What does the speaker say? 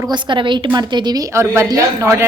ಅವ್ರಿಗೋಸ್ಕರ ವೆಯ್ಟ್ ಮಾಡ್ತಾ ಇದ್ದೀವಿ, ಅವ್ರು ಬರಲಿ ನೋಡೋಣ.